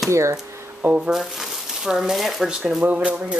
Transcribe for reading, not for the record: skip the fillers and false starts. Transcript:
Here over for a minute. We're just going to move it over here.